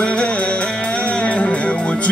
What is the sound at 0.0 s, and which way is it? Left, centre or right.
Music, left.